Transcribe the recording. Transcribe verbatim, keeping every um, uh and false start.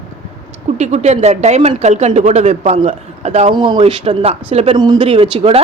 குட்டி குட்டி அந்த டைமண்ட் கல்கண்டு கூட வைப்பாங்க. அது அவங்கவுங்க இஷ்டம்தான். சில பேர் முந்திரி வச்சு கூட.